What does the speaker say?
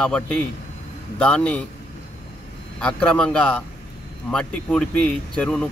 కాబట్టి దాన్ని అక్రమంగా మట్టి కూడిపి చెరువును